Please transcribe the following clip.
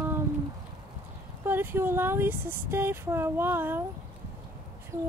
But if you allow these to stay for a while, if you